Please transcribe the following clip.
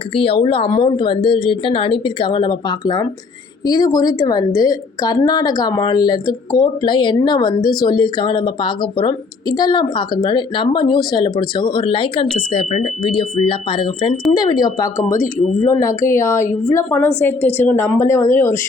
எவ்வளோ அமௌண்ட் வந்து ரிட்டன் அனுப்பியிருக்காங்க நம்ம பார்க்கலாம். இது குறித்து வந்து கர்நாடகா மாநிலத்து கோர்ட்டில் என்ன வந்து சொல்லியிருக்காங்க நம்ம பார்க்க போகிறோம். இதெல்லாம் பார்க்கறதுனால நம்ம நியூஸ் சேனலை பிடிச்சவங்க ஒரு like and subscribe பண்ணிட்டு வீடியோ ஃபுல்லாக பாருங்கள் ஃப்ரெண்ட்ஸ். இந்த வீடியோ பார்க்கும்போது இவ்வளோ நகையா, இவ்வளோ பணம் சேர்த்து வச்சிருக்கோம், நம்மளே வந்து ஒரு.